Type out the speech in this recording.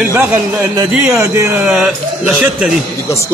الباغه دي لاشيتا دي. دي.